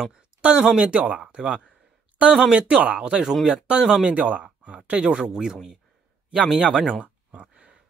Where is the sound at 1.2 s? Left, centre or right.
Centre.